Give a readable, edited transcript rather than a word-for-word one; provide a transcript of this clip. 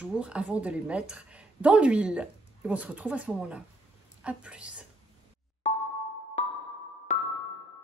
Avant de les mettre dans l'huile. Et on se retrouve à ce moment-là. À plus.